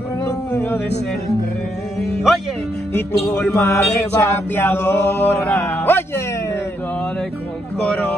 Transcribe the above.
Tu de ser rey. Oye, y tu forma de chapeadora. Oye, corona.